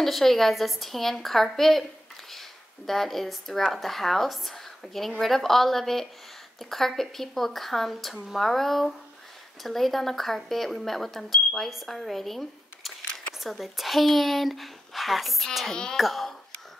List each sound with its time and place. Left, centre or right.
0.0 s a woman's voice: centre
2.9 s a woman's voice: centre
15.7 s speech: centre
16.0 s a woman's voice: centre